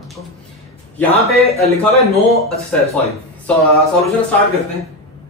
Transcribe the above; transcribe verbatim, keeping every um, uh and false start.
यहाँ पे लिखा हुआ है नो, अच्छा sorry, solution start करते हैं।